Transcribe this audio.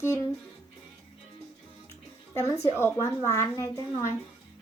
กิน แต่มันสิออกหวานๆแหน่จักหน่อย